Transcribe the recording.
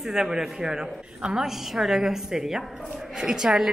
Size bırakıyorum. Ama şöyle göstereyim. Şu içerileri.